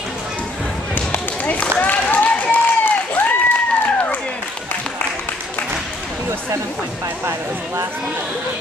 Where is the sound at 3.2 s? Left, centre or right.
Left.